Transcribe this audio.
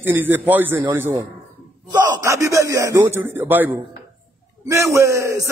Is a poison on its own. Sọ ka Bíbélì ẹni. Don't you read your Bible? Níwèé.